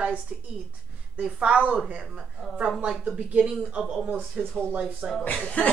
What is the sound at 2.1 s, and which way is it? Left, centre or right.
Speech, centre.